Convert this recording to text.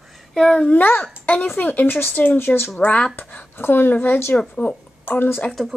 You're not anything interesting, just wrap coin of heads, your honest active.